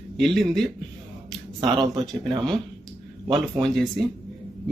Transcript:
వెళ్ళింది సార్ వాళ్ళతో చెప్పినాము. వాళ్ళు ఫోన్ చేసి.